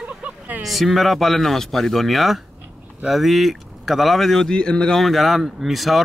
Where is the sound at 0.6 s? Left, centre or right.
Centre.